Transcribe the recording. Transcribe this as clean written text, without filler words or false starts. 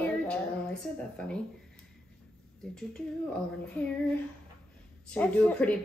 Hair gel. I said that funny. Do, do, do, all around your hair. Should we do a pretty